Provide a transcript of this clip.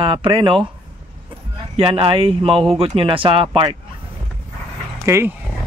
Preno, yan ay mahuhugot nyo na sa park. Okay?